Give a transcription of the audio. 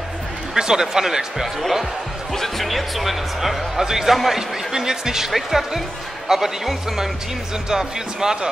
Du bist doch der Funnel-Experte, oder? Positioniert zumindest, ne? Also ich sag mal, ich bin jetzt nicht schlecht da drin, aber die Jungs in meinem Team sind da viel smarter.